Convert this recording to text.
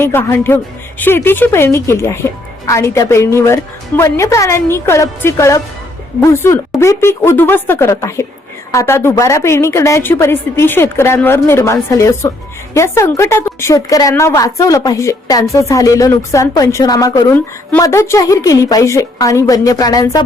गहाण ठेवून शेतीची पेरणी केली आहे आणि त्या पेरणीवर वन्य प्राण्यांनी कळपचे कळप घुसून उभे पीक उद्ध्वस्त करत आहे. आता दुबारा पेरणी करण्याची परिस्थिती शेतकऱ्यांवर निर्माण झाली असून या संकटातून शेतकऱ्यांना वाचवलं पाहिजे, त्यांचं झालेलं नुकसान पंचनामा करून मदत जाहीर केली पाहिजे आणि वन्य प्राण्यांचा.